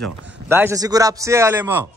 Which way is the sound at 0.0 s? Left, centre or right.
Centre.